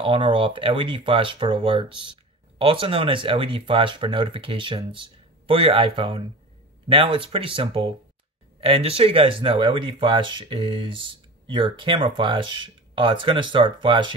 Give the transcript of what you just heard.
On or off LED flash for alerts, also known as LED flash for notifications for your iPhone. Now it's pretty simple. And just so you guys know, LED flash is your camera flash. It's going to start flashing.